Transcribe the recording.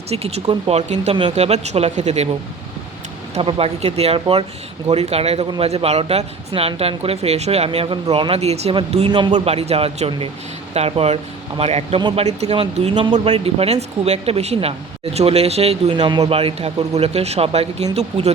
কিছুক্ষণ পর কিন্তু আমি ওকে আবার ছোলা খেতে দেবো। তারপর পাখিকে দেওয়ার পর ঘড়ির কাঁটায় তখন বাজে 12টা। স্নান টান করে ফ্রেশ হয়ে আমি এখন রওনা দিয়েছি আমার 2 নম্বর বাড়ি যাওয়ার জন্যে। তারপর আমার 1 নম্বর বাড়ির থেকে আমার 2 নম্বর বাড়ির ডিফারেন্স খুব একটা বেশি না। চলে এসে 2 নম্বর বাড়ির ঠাকুরগুলোকে সবাইকে কিন্তু পুজো।